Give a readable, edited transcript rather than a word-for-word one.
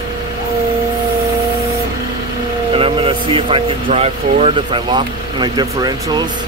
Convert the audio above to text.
And I'm gonna see if I can drive forward if I lock my differentials.